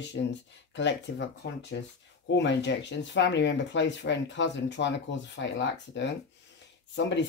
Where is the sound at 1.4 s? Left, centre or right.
Left.